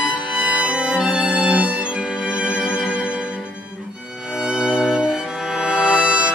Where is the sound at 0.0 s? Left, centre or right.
Centre.